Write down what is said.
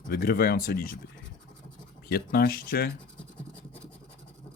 Wygrywające liczby 15.